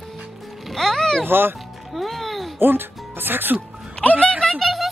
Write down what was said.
Oha. Und? Was sagst du? Oh mein Gott, das ist